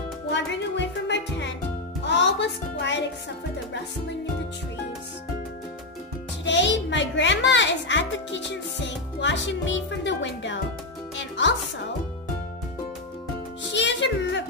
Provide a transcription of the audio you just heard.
Wandering away from our tent, all was quiet except for the rustling in the trees. Today, my grandma is at the kitchen sink watching me from the window, and also, she is